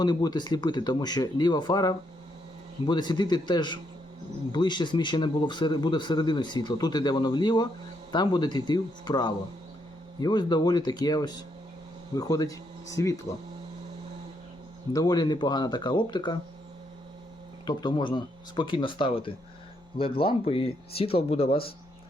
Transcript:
Не будете сліпити, тому що ліва фара буде світити теж ближче сміщене було буде всередину світло. Тут іде воно вліво, там буде йти вправо. І ось доволі таке ось виходить світло. Доволі непогана така оптика. Тобто можна спокійно ставити LED-лампу, і світло буде у вас.